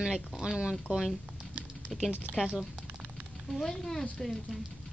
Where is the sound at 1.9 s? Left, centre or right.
Centre.